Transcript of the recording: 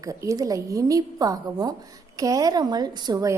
இதில் இனிப்பாகவும் கேரமல் சுவை.